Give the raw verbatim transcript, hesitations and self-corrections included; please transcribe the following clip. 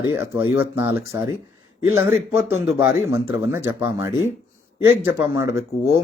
ಅಥವಾ ಐವತ್ನಾಲ್ಕು ಸಾರಿ, ಇಲ್ಲಾಂದ್ರೆ ಇಪ್ಪತ್ತೊಂದು ಬಾರಿ ಮಂತ್ರವನ್ನು ಜಪ ಮಾಡಿ. ಹೇಗೆ ಜಪ ಮಾಡಬೇಕು? ಓಂ.